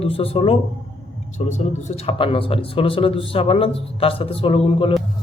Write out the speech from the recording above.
216, 16 16 256, sorry 16 16 256, তার সাথে 16 গুণ করলে।